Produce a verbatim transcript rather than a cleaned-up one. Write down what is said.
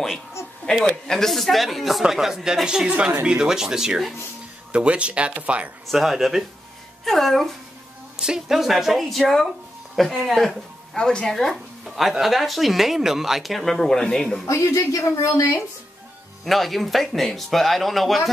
Point. Anyway, and this is Debbie. This is my cousin Debbie. She's going to be the witch this year. The witch at the fire. Say hi, Debbie. Hello. See, that was natural. My buddy Joe and uh, Alexandra. I've, I've actually named them. I can't remember what I named them. Oh, you did give them real names? No, I gave them fake names, but I don't know what.